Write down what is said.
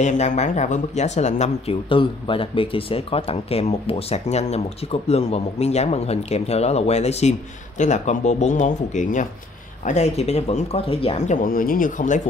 Em đang bán ra với mức giá sẽ là 5,4 triệu và đặc biệt thì sẽ có tặng kèm một bộ sạc nhanh, một chiếc cốp lưng và một miếng dán màn hình, kèm theo đó là que lấy sim, tức là combo 4 món phụ kiện nha. Ở đây thì bên em vẫn có thể giảm cho mọi người nếu như không lấy phụ.